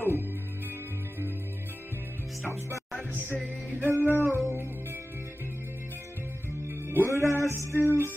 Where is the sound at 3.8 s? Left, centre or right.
Right.